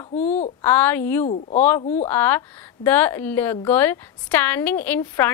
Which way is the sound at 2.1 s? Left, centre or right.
Centre.